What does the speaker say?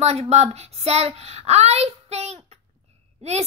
SpongeBob said, I think this